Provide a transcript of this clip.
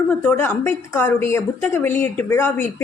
குடும்பத்தோடு அம்பேத்கருடைய புத்தக வெளியீட்டு விழாவில்.